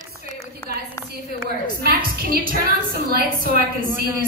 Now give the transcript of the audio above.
Straight with you guys and see if it works. Max, can you turn on some lights so I can see these?